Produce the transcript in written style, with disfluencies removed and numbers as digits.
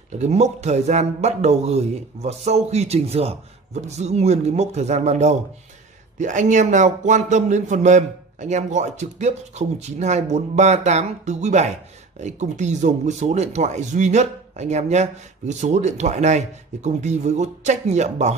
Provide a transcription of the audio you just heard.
Là cái mốc thời gian bắt đầu gửi và sau khi chỉnh sửa vẫn giữ nguyên cái mốc thời gian ban đầu. Thì anh em nào quan tâm đến phần mềm, anh em gọi trực tiếp 0924384 7. Đấy, công ty dùng cái số điện thoại duy nhất anh em nhé. Cái số điện thoại này thì công ty mới có trách nhiệm bảo.